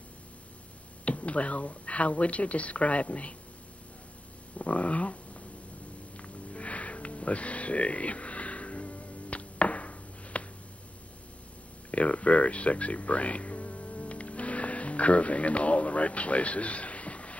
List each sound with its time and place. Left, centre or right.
1.0 s speech: left
4.6 s speech: left
6.1 s sniff: left
11.9 s speech: left